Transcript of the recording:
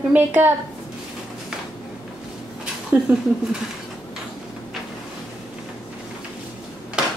Your makeup.